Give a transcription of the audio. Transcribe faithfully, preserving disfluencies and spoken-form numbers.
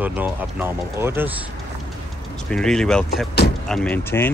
No abnormal odours. It's been really well kept and maintained.